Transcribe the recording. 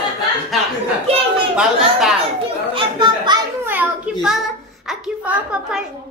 Para o Natal. É Papai Noel. Aqui fala Papai.